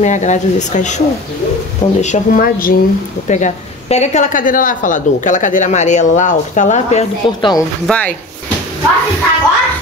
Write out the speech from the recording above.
Minha grade desse cachorro. Então deixa arrumadinho. Vou pegar. Pega aquela cadeira lá, falador. Aquela cadeira amarela lá, ó, que tá lá perto do portão. Vai. Pode agora?